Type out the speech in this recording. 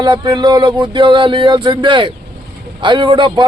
పిల్లలకు ఉద్యోగాలు ఇవ్వాల్సిందే. అవి కూడా.